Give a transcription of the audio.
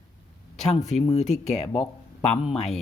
ช่างฝีมือที่แกะบล็อกปั๊มใหม่